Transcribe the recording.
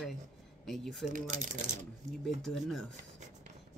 And you feeling like you've been through enough.